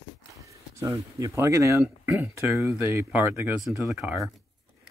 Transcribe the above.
So you plug it in to the part that goes into the car.